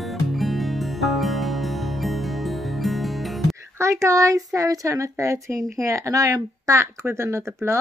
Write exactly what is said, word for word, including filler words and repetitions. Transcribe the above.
Hi guys, Sarah Turner thirteen here, and I am back with another blog.